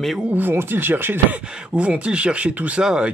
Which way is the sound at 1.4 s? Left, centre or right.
Centre.